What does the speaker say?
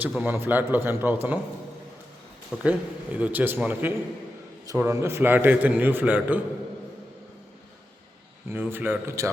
ఇప్పుడు మనం ఫ్లాట్లోకి ఎంటర్ అవుతున్నాం. ఓకే, ఇది వచ్చేసి మనకి చూడండి, ఫ్లాట్ అయితే న్యూ ఫ్లాట్ చాలా.